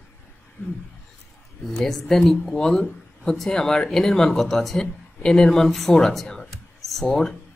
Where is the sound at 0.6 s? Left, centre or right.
Left.